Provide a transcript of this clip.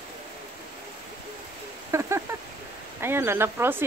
Ayan o, na-frozen.